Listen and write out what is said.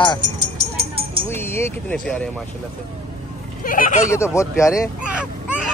वो ये कितने प्यारे हैं माशाल्लाह से। ये तो बहुत प्यारे हैं।